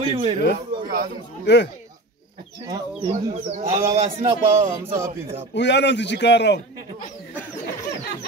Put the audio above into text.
Ava vasina kwava vamusavapinza. Uyu anonzi Chikara.